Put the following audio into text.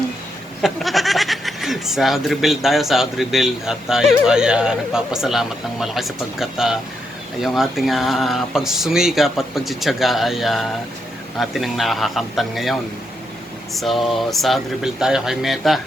Sahod reveal tayo, sahod reveal, at tayo ay nagpapasalamat ng malaki sapagkat yung ating pagsusumikap at pagtitiyaga ay atin ang nakakamtan ngayon. So, sahod reveal tayo kay Meta.